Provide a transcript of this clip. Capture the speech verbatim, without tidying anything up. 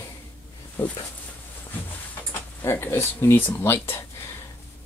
Oop. Alright guys, we need some light.